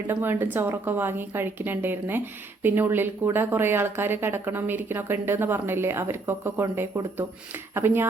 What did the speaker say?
വീണ്ടും വീണ്ടും ചോറൊക്കെ വാങ്ങി കഴിക്കുന്നുണ്ടായിരുന്നേ. പിന്നെ ഉള്ളിൽ കൂടെ കുറേ ആൾക്കാർ കിടക്കണം ഇരിക്കണമൊക്കെ ഉണ്ടെന്ന് പറഞ്ഞില്ലേ, അവർക്കൊക്കെ കൊണ്ടുപോയി കൊടുത്തു. അപ്പം ഞാൻ